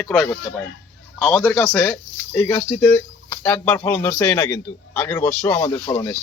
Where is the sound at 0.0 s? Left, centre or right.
Centre.